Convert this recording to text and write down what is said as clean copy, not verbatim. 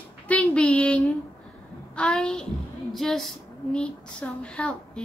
Thing being, I just need some help.